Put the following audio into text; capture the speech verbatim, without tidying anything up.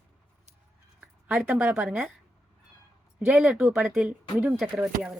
அடுத்த படம் பாருங்க, ஜெயிலர் டூ படத்தில் மிதுன் சக்கரவர்த்தி அவர்கள்.